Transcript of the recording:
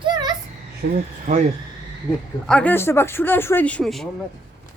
Şunu hayır. Bir dakika. Arkadaşlar bak şuradan şuraya düşmüş. Muhammed.